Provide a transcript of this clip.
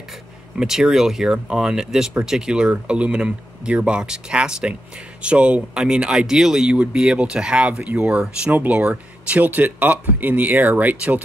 Material here on this particular aluminum gearbox casting. So, I mean, ideally you would be able to have your snowblower tilt it up in the air, right? Tilt